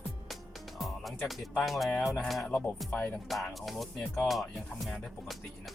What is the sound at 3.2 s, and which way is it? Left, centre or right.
Music, centre.